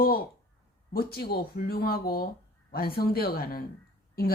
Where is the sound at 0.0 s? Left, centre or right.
Left.